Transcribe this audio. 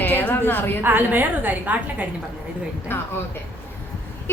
ഏതാന്ന് അറിയത്തില്ല. അല്ല, വേറൊരു കാര്യം, കാട്ടിലെ കാര്യം ഞാൻ പറഞ്ഞുതരാം ഇത് കഴിഞ്ഞിട്ട്. ആ, ഓക്കെ.